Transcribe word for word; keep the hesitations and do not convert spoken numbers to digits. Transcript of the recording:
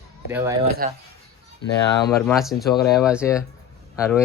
દેવા આવ્યા હતા. ને આ અમારા માસીના છોકરા આવ્યા છે. આ રોહિત.